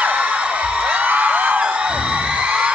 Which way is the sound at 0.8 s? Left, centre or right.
Right.